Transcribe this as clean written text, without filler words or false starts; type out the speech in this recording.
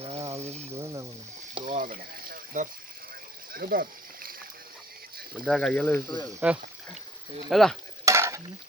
দেখা গেল। এলা।